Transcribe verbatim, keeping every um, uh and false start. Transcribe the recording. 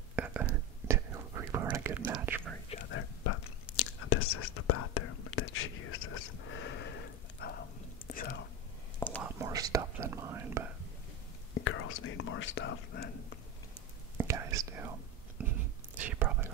We weren't a good match for each other, but this is the bathroom that she uses. Um, so a lot more stuff than mine, but girls need more stuff than guys do. She probably